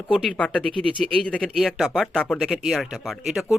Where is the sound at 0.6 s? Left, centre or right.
Left.